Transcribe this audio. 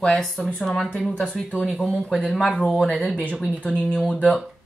Questo mi sono mantenuta sui toni comunque del marrone, del beige, quindi toni nude.